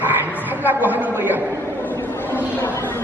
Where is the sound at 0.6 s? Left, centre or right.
Right.